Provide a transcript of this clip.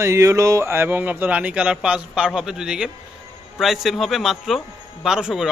Yellow এবং আপনার রানি colour পার হবে দুই দিকে। প্রাইস সেম হবে মাত্র 1200 করে।